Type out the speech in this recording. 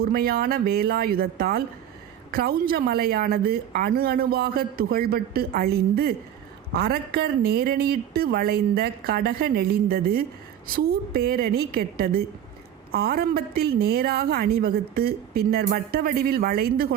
கூர்மையான வேலாயுதத்தால் கிரௌஞ்ச மலையானது அணு அணுவாக துகள்பட்டு அழிந்து அரக்கர் நேரணியிட்டு வளைந்த கடக நெளிந்தது, சூர்பேரணி கெட்டது. ஆரம்பத்தில் நேராக அணிவகுத்து பின்னர் வட்ட வடிவில் வளைந்து.